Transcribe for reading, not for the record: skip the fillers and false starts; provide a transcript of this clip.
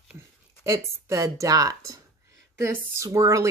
It's the dot. This swirly.